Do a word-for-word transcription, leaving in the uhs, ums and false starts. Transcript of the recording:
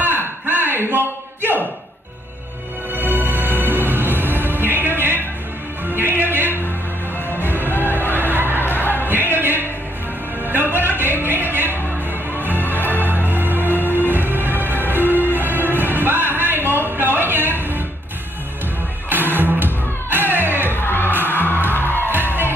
Ba, hai, một, vô. Nhảy theo nhạc, nhảy theo nhạc, nhảy theo nhạc. Đừng có nói chuyện, nhảy theo nhạc. Ba, hai, một, đổi nhạc. Ê!